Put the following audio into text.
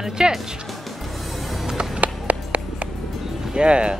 The church. Yeah.